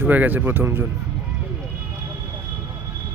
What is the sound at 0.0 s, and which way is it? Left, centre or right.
Speech, right.